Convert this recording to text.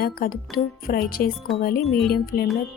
కదుపుతూ fry చేసుకోవాలి medium ఫ్లేమ్లో.